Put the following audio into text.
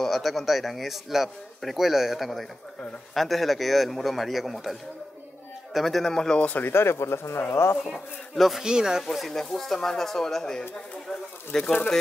Attack on Titan, es la precuela de Attack on Titan. Claro. Antes de la caída del muro María como tal. También tenemos Lobo Solitario por la zona de abajo. Love Hina, por si les gustan más las obras de corte.